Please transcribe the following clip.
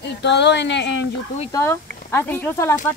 Y todo en YouTube y todo. Hasta incluso las patas.